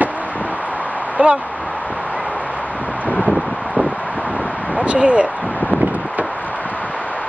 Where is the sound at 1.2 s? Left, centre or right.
Right.